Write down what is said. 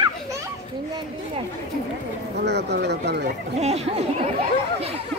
Talaga, talaga, talaga.